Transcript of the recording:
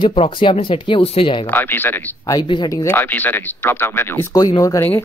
जो प्रॉक्सी आपने सेट किया उससे जाएगा। IP settings. IP settings है, IP settings. Drop down menu. इसको इग्नोर करेंगे।